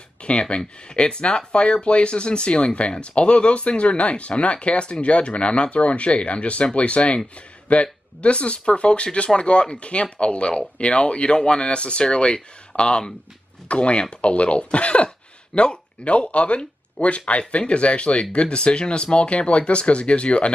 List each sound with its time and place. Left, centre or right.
0.2 s speech: left